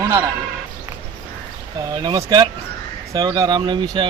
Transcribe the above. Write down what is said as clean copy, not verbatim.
होणार आहे. नमस्कार सर्वांना, रामनवमीच्या.